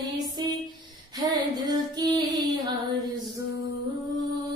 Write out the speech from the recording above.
सी है दिल की आरज़ू।